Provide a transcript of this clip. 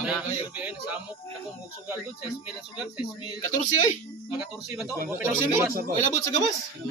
Derby ay nasamok ako mo sugal gud 6,000 ang sugal, 6,000. 14 oy. 14 ba to? 14 mil. Way labot sa gawas.